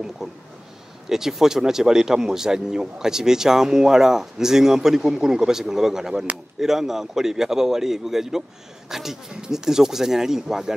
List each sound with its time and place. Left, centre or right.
0.2 s speech: centre